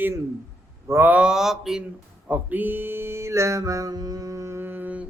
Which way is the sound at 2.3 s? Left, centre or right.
Right.